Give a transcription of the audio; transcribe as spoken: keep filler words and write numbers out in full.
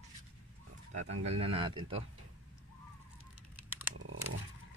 Tatanggal na natin to. So,